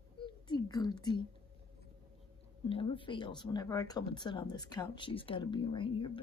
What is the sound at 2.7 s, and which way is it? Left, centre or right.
Speech, left.